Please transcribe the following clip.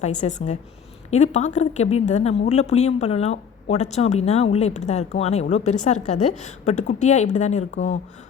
ஸ்பைசஸ்ங்க. இது பார்க்குறதுக்கு எப்படி இருந்தது, நம்ம ஊரில் புளியம்பழம்லாம் உடச்சோம் அப்படின்னா உள்ளே இப்படி தான் இருக்கும். ஆனால் எவ்வளோ பெருசாக இருக்காது, பட் குட்டியாக இப்படி தானே இருக்கும்.